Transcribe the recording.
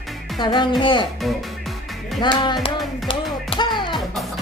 사랑해. 나는 좋다.